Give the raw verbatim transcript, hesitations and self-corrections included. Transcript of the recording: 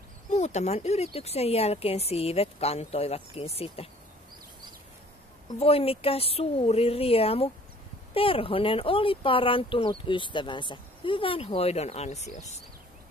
Muutaman yrityksen jälkeen siivet kantoivatkin sitä. Voi mikä suuri riemu! Perhonen oli parantunut ystävänsä hyvän hoidon ansiosta.